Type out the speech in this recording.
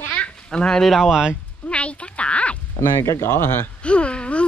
Anh hai đi đâu rồi? Anh hai cắt cỏ. Anh hai cắt cỏ hả?